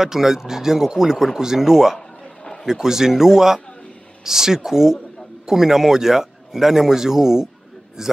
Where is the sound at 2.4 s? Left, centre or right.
Centre.